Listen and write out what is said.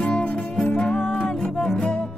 Mourir ma liberté.